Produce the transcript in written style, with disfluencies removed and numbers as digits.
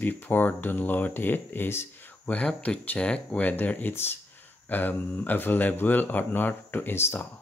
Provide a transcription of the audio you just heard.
Before download it is we have to check whether it's available or not to install.